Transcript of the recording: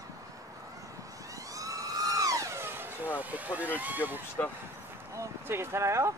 자, 배터리를 죽여봅시다. 제 괜찮아요?